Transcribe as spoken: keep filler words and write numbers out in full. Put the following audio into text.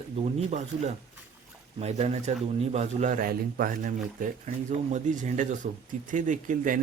दोन्ही बाजूला, मैदानाच्या दोन्ही बाजूला रॅलिंग पाहायला मिळते आणि जो मधी झेंड्याच असतो तिथे देखील त्यांनी.